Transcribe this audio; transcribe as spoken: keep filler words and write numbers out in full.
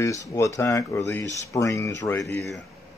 Will attack are these springs right here.